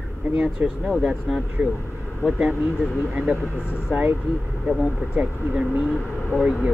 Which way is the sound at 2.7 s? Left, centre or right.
Centre.